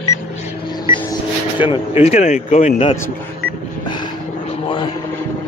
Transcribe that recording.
He's gonna go in nuts. A little more.